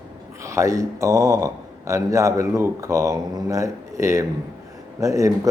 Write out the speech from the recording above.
ใครอ๋ออัญญาเป็นลูกของน้าเอ็ม น้าเอ็มก็